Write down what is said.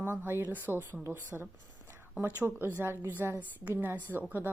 Hayırlısı olsun dostlarım. Ama çok özel, güzel günler size o kadar.